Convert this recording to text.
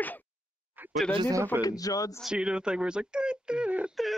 Did I need the fucking John Cena thing where it's like...